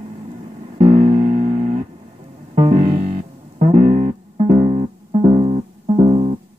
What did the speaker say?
(no speech)